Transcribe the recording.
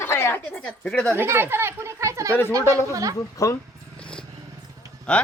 इकडे जा, इकडे. खायचं नाही, कुणी खायचं नाही. त्या दिवशी उलटाला होतास ना तू खाऊन. हा.